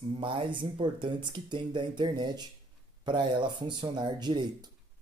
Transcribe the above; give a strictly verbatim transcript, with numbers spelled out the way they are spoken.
Mais importantes que tem da internet para ela funcionar direito.